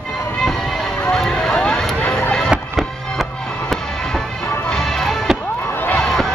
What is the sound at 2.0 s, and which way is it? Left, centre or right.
Music, centre.